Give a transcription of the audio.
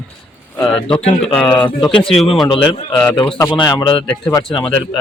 দক্ষিণ শ্রীভূমি মণ্ডলের ব্যবস্থাপনায় আমরা দেখতে পাচ্ছেন আমাদের।